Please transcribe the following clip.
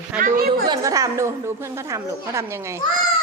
อ่ะดูเพื่อนเขาทำดูเพื่อนเขาทำลูกเขาทำยังไง